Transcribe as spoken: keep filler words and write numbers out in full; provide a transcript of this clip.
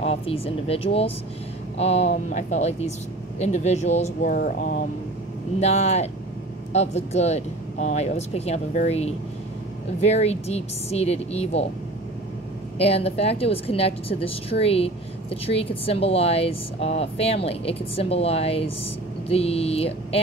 Off these individuals. Um, I felt like these individuals were um, not of the good. Uh, I was picking up a very, very deep-seated evil. And the fact it was connected to this tree, the tree could symbolize uh, family. It could symbolize the